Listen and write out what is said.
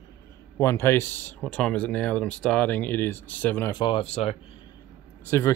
One piece. What time is it now that I'm starting? It is 7:05, so see if we